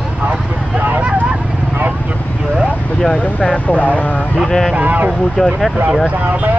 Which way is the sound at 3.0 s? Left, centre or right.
Centre.